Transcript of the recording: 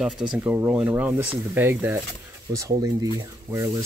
Stuff doesn't go rolling around. This is the bag that was holding the wireless.